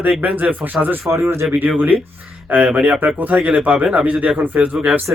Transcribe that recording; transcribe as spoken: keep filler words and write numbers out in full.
দেখবেন যে suggest for your যে ভিডিওগুলি, মানে আপনার কোথায় গেলে পাবেন। আমি যদি এখন ফেসবুক অ্যাপসে